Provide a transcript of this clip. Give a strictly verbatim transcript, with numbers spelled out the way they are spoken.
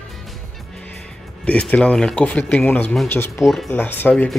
De este lado en el cofre tengo unas manchas por la savia que